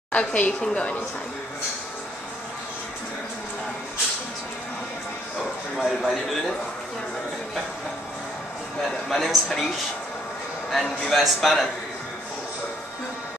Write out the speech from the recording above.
Okay, you can go anytime. Oh, while you're doing it? Yeah. Well, my name is Harish, and viva Espana.